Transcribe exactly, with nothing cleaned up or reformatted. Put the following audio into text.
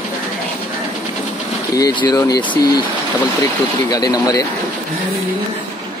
K A zero A C double three two three ಗಾಡಿ number.